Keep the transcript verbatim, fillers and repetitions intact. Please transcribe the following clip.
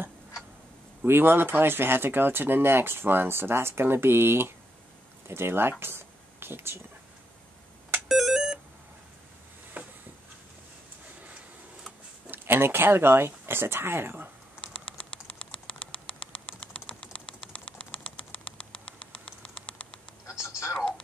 We want a place, we have to go to the next one, so that's gonna be the Deluxe Kitchen. And the category is a title. It's a tittle.